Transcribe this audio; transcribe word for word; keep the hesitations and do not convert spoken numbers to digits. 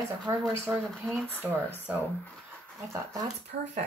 Are hardware stores and paint stores. So I thought that's perfect.